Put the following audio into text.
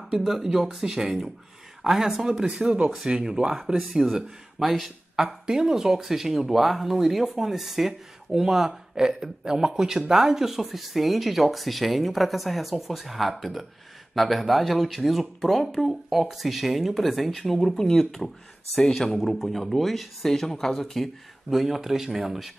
Rápida de oxigênio. A reação ela precisa do oxigênio do ar? Precisa, mas apenas o oxigênio do ar não iria fornecer uma quantidade suficiente de oxigênio para que essa reação fosse rápida. Na verdade, ela utiliza o próprio oxigênio presente no grupo nitro, seja no grupo NO2, seja no caso aqui do NO3-.